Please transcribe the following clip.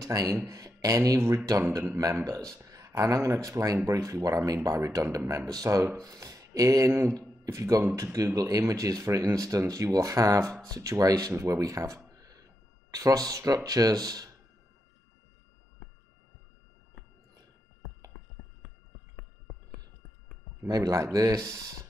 Contain any redundant members. And I'm going to explain briefly what I mean by redundant members. So if you go into Google Images, for instance, you will have situations where we have truss structures, maybe like this.